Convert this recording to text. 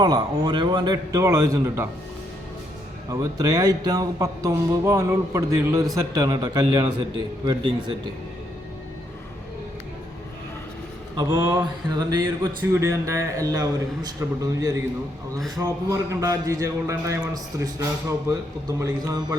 വള ഓരോ പവന്റെ 8 വള വെച്ചിട്ടുണ്ട് കേട്ടോ. അപ്പോൾ ഇത്രയും ഐറ്റം നമുക്ക് 19 പവനിൽ ഉൾപ്പെടുത്തിയിട്ടുള്ള ഒരു സെറ്റാണ് കേട്ടോ, കല്യാണ set, wedding set. അപ്പോൾ ഇന്നത്തെ ഈ ഒരു കൊച്ചു വീഡിയോ എന്റെ എല്ലാവർക്കും ഇഷ്ടപ്പെട്ടു എന്ന് വിചാരിക്കുന്നു. അപ്പോൾ നമ്മുടെ ഷോപ്പ് മറക്കണ്ട, GJ gold and diamonds, Thrissur shop, പുത്തമ്പള്ളിക്ക് സമയം.